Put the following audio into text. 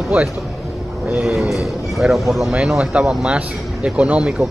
Pero por lo menos estaba más económico.